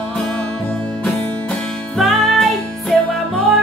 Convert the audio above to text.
Vai, seu amor.